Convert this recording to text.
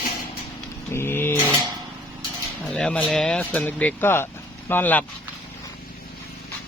นี่ มาแล้วมาแล้วส่วนเด็กๆก็นอนหลับ